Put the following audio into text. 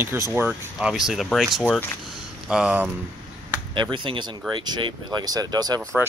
Blinkers work. Obviously the brakes work. Everything is in great shape. Like I said, it does have a fresh